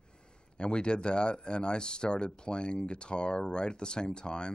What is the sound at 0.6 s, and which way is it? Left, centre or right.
Speech, left.